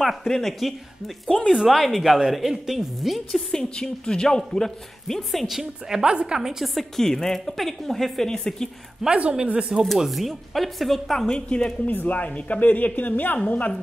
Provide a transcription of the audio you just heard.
Matrena aqui, como slime, galera, ele tem 20 centímetros de altura. 20 centímetros é basicamente isso aqui, né? Eu peguei como referência aqui mais ou menos esse robozinho. Olha pra você ver o tamanho que ele é como slime. Caberia aqui na minha mão, na